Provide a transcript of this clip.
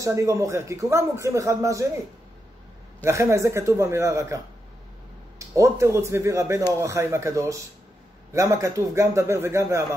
שאני לא מוכר, כי כולם לוקחים אחד מהשני. לכן על זה כתוב אמירה רכה. עוד תירוץ מביא רבנו אור החיים הקדוש, למה כתוב גם דבר וגם ואמרת?